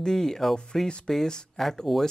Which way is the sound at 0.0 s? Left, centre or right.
Centre.